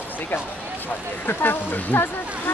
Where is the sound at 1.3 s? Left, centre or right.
Left.